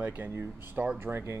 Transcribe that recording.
And you start drinking.